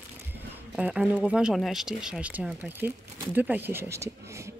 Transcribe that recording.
1,20 €, j'en ai acheté. J'ai acheté un paquet. Deux paquets, j'ai acheté.